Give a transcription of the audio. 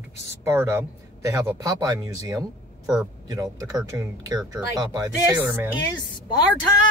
Sparta. They have a Popeye museum for, you know, the cartoon character Popeye the Sailor Man. This is Sparta!